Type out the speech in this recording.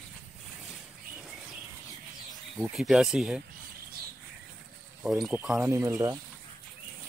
भूखी प्यासी है और इनको खाना नहीं मिल रहा।